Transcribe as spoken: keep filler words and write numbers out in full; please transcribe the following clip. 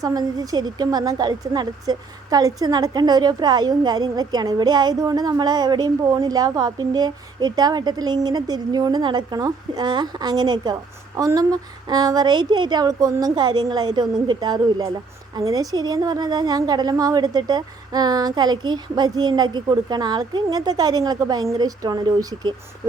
സംബന്ധിച്ച് ശരിക്കും പറഞ്ഞാൽ കളിച്ച് നടച്ച് കളിച്ച് നടക്കേണ്ട ഒരു പ്രായവും കാര്യങ്ങളൊക്കെയാണ്. ഇവിടെ ആയതുകൊണ്ട് നമ്മൾ എവിടെയും പോകണില്ല. പാപ്പിന്റെ ഇട്ടാവട്ടത്തിൽ ഇങ്ങനെ തിരിഞ്ഞുകൊണ്ട് നടക്കണം. അങ്ങനെയൊക്കെ ഒന്നും വെറൈറ്റി ആയിട്ട് അവൾക്കൊന്നും കാര്യങ്ങളായിട്ടൊന്നും കിട്ടാറുമില്ലല്ലോ. അങ്ങനെ ശരിയെന്ന് പറഞ്ഞാൽ ഞാൻ കടലമാവ് എടുത്തിട്ട് കലക്കി ബജി ഉണ്ടാക്കി കൊടുക്കണം. ആൾക്ക് ഇങ്ങനത്തെ കാര്യങ്ങളൊക്കെ ഭയങ്കര ഇഷ്ടമാണ് രോഷിക്ക്.